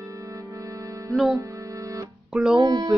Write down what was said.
No global.